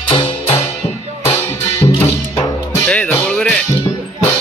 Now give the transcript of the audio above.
ए, धगोळ रे.